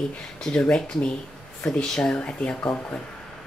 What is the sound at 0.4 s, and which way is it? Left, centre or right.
Speech, centre.